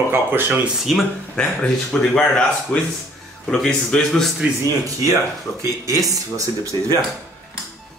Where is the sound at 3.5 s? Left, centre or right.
Centre.